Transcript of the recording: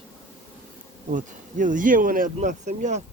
От. Є у мене одна сім'я.